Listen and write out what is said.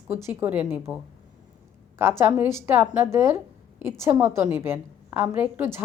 কুচি করে নিব। কাঁচামরিচটা আপনাদের ইচ্ছে মতো নেবেন, আমরা একটু।